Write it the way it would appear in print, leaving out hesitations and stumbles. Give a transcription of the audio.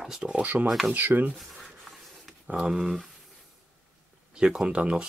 Das ist doch auch schon mal ganz schön. Hier kommt dann noch